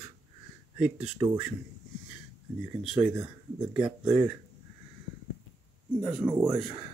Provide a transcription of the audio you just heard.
Heat distortion, and you can see the gap there. It doesn't always